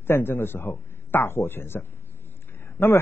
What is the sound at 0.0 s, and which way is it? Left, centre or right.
A man's voice, left.